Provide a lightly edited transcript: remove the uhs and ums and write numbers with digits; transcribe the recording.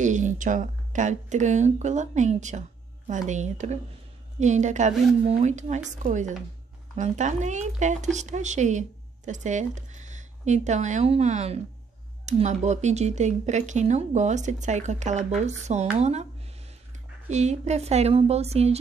Gente, ó, cabe tranquilamente, ó, lá dentro. E ainda cabe muito mais coisa. Ela não tá nem perto de estar cheia, tá certo? Então, é uma boa pedida aí pra quem não gosta de sair com aquela bolsona e prefere uma bolsinha de